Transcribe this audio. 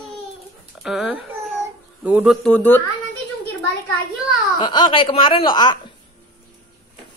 Dudut, dudut. Ah, nanti jungkir balik lagi loh. Kayak kemarin loh, A.